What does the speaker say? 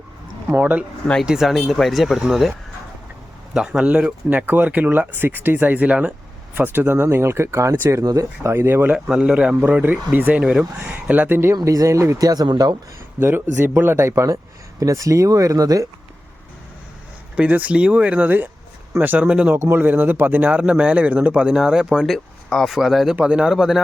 Model നൈറ്റീസാണ് ഇന്ന് പരിചയപ്പെടുത്തുന്നത്. ദാ നല്ലൊരു നെക്ക് വർക്കിലുള്ള 60 സൈസിലാണ് ഫസ്റ്റ് തന്നെ നിങ്ങൾക്ക് കാണിച്ചു തരുന്നത്. ഇതേപോലെ നല്ലൊരു എംബ്രോയ്ഡറി ഡിസൈൻ വരും. എല്ലാത്തിന്റെയും ഡിസൈനിൽ വ്യത്യാസമുണ്ടാവും. ഇതൊരു സിബുള്ള ടൈപ്പാണ്. പിന്നെ സ്ലീവ് വരുന്നത്, ഇപ്പോൾ ഇത് സ്ലീവ് വരുന്നത് മെഷർമെൻറ്റ് നോക്കുമ്പോൾ വരുന്നത് 16-ന്റെ മേലെ വരുന്നുണ്ട്. 16.5, അതായത് 16 16.